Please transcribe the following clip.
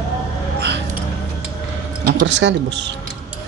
Kenapa keras sekali, Bos?